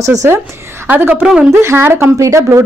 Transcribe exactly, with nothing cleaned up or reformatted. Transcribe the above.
Process. அதுக்கப்புறம் வந்து ஹேரை கம்ப்ளீட்டாக ப்ளோ.